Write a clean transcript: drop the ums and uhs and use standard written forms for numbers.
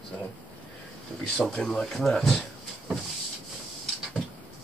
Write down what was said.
So it'll be something like that.